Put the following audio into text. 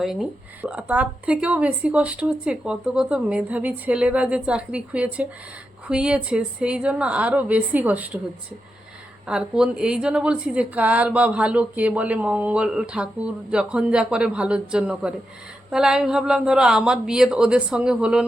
হয়নি। তার থেকেও বেশি কষ্ট হচ্ছে কত কত মেধাবী ছেলেরা যে চাকরি খুইয়েছে, সেই জন্য আরও বেশি কষ্ট হচ্ছে। আর কোন এই জন্য বলছি যে কার বা ভালো, কে বলে মঙ্গল ঠাকুর যখন যা করে ভালোর জন্য করে। তাহলে আমি ভাবলাম ধরো আমার বিয়ে ওদের সঙ্গে হলো।